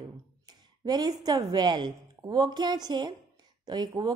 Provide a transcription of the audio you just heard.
Where is the well? કૂવો ક્યાં છે? તો એ કૂવો.